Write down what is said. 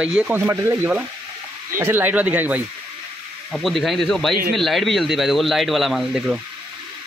ये कौन सा मटेरियल है ये वाला? अच्छा लाइट वाला दिखाएंगे भाई, आपको दिखाएंगे। देखो भाई इसमें लाइट भी जलती है भाई, देखो लाइट वाला माल देख लो।